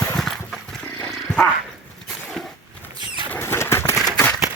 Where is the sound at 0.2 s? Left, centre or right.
Centre.